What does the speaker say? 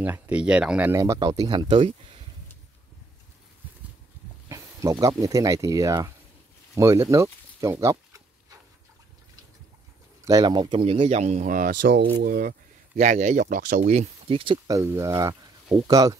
Thì giai đoạn này anh em bắt đầu tiến hành tưới. Một gốc như thế này thì 10 lít nước cho một gốc. Đây là một trong những cái dòng xô ra rễ giọt đọt sầu riêng chiết xuất từ hữu cơ.